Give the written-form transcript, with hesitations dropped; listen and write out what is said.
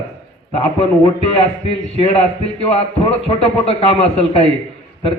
तर आपण ओटे असतील, शेड असतील किंवा थोडं छोटं मोठं काम असेल काही तर.